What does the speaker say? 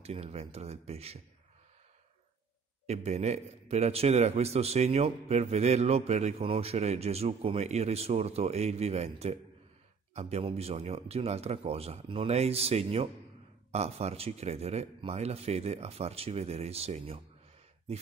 Nel ventre del pesce. Ebbene, per accedere a questo segno, per vederlo, per riconoscere Gesù come il risorto e il vivente, abbiamo bisogno di un'altra cosa. Non è il segno a farci credere, ma è la fede a farci vedere il segno.